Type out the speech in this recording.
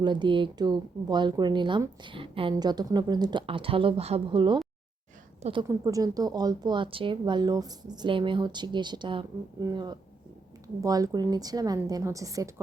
দিয়ে একটু বয়েল করে নিলাম। অ্যান্ড যতক্ষণ না পর্যন্ত একটু আঠালো ভাব হলো ততক্ষণ পর্যন্ত অল্প আঁচে বা লো ফ্লেমে হচ্ছে গিয়ে সেটা বয়েল করে নিচ্ছিলাম। অ্যান্ড then হচ্ছে সেট।